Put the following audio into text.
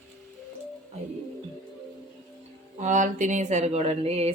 అవి వాళ్ళు తినేసారు కూడా అండి.